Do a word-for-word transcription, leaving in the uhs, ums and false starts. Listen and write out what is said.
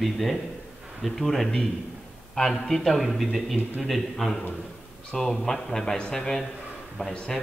Be the, the two radii, and theta will be the included angle. So multiply by seven by seven.